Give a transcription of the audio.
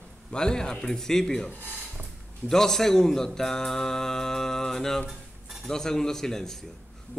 ¿Vale? Al principio. 2 segundos. 2 segundos silencio.